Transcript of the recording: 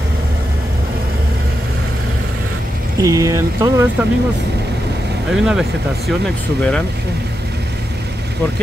Y en todo esto, amigos, hay una vegetación exuberante. ¿Por qué?